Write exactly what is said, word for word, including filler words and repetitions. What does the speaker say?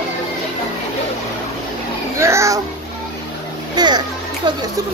Girl, here, you're supposed to be a super.